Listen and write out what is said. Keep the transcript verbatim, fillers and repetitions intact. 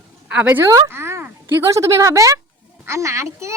আবেজু, কি করছো তুমি ভাবে? আর নারকেল।